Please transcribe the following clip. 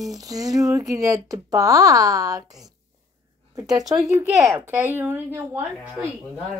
Looking at the box. But that's all you get, okay? You only get one treat.